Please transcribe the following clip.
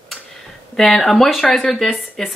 Then a moisturizer. This is